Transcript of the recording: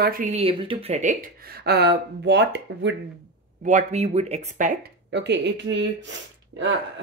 Not really able to predict what we would expect. Okay, it'll.